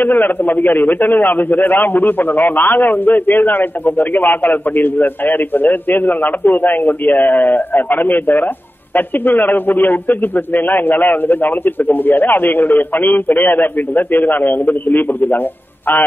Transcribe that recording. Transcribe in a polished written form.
தேர்தல் நடத்தும் அதிகாரி ரிட்டர்னிங் ஆபீசரே தான் முடிவு பண்ணணும். நாங்க வந்து தேர்தல் ஆணையத்தை பொறுத்த வரைக்கும் வாக்காளர் பட்டியல் தயாரிப்பது, தேர்தல் நடத்துவதுதான் எங்களுடைய கடமையை தவிர கட்சிக்குள் நடக்கக்கூடிய உட்கட்சி பிரச்சனை எல்லாம் எங்களால வந்துட்டு கவனிச்சிட்டு இருக்க முடியாது, அது எங்களுடைய பணியும் கிடையாது அப்படின்றத தேர்தல் ஆணையம் வந்துட்டு தெளிவுபடுத்திருக்காங்க.